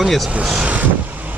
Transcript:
Nie spiesz się.